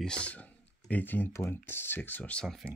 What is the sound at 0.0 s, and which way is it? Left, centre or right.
Speech, centre.